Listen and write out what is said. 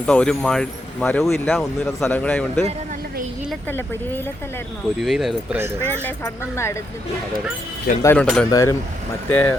കേട്ടോ. ഒരു മരവും ഇല്ല, ഒന്നുമില്ലാത്ത സ്ഥലങ്ങളായതുകൊണ്ട്. നല്ല വെയിലത്തല്ലേ, പൊരിവെയിലത്തല്ലായിരുന്നോ? പൊരുവയിലായിരുന്നു ഇത്ര നേരം. ഇപ്പോഴല്ലേ സണ്ണൊന്ന് അടഞ്ഞത്. അതെ അതെ. എന്തായാലും ഉണ്ടല്ലോ, എന്തായാലും മറ്റേ.